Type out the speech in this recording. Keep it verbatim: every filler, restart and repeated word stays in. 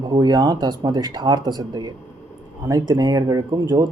பூயா தஸ்மதிஷ்டார்த்த சித்தையே. அனைத்து நேயர்களுக்கும் ஜோ.